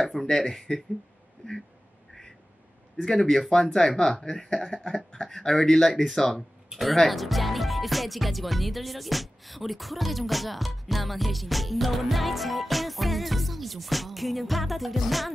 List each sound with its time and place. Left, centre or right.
0.0 s a sound: centre
0.4 s speech: centre
3.0 s speech: centre